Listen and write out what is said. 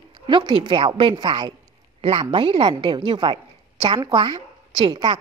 lúc thì vẹo bên phải. Làm mấy lần đều như vậy, chán quá, chị ta.